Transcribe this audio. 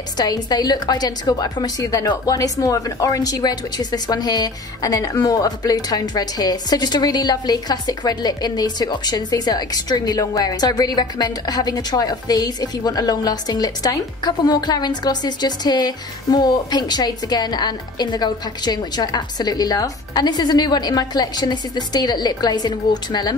Stains. They look identical, but I promise you they're not. One is more of an orangey red, which is this one here, and then more of a blue toned red here. So just a really lovely classic red lip in these two options. These are extremely long wearing, so I really recommend having a try of these if you want a long lasting lip stain. A couple more Clarins glosses just here, more pink shades again, and in the gold packaging, which I absolutely love. And this is a new one in my collection. This is the Stila Lip Glaze in Watermelon.